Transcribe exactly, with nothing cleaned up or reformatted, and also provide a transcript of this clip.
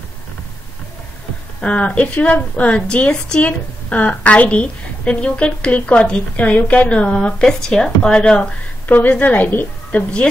Uh, if you have uh, G S T N uh, I D, then you can click on it. Uh, you can uh, paste here, or uh, provisional I D. The G S